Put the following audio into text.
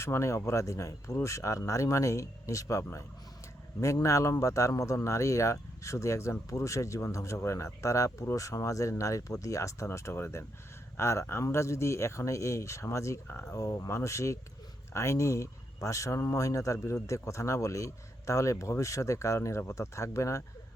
মানে অপরাধী নয়, পুরুষ আর নারী মানেই নিষ্পাপ নয়। মেঘনা আলম বা তার মতো নারীরা শুধু একজন পুরুষের জীবন ধ্বংস করে না, তারা পুরো সমাজের নারীর প্রতি আস্থা নষ্ট করে দেন। আর আমরা যদি এখনই এই সামাজিক ও মানসিক আইনি ভারসাম্যহীনতার বিরুদ্ধে কথা না বলি, তাহলে ভবিষ্যতে কারো নিরাপত্তা থাকবে না।